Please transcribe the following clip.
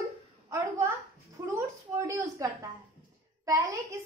और वह fruits produce करता है। पहले किस